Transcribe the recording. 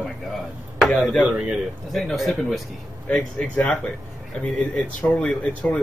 My God. Yeah, The Blithering Idiot. This ain't no sipping whiskey. Exactly. I mean, it totally.